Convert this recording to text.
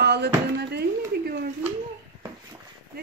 Ağladığına değmedi, gördün mü?